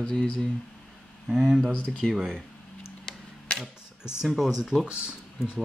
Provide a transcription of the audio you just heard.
Easy, and that's the keyway. But as simple as it looks, there's a